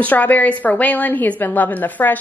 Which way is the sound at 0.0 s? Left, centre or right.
Left.